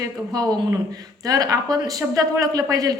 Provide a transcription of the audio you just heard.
व्हावं म्हणून. तर आपण शब्दात ओळखलं पाहिजे.